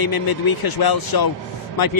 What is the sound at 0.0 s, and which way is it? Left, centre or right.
A man's voice, left.